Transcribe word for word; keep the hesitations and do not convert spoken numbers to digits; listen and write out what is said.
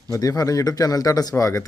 ودھیا farm YouTube channel تہاڈا سواگت۔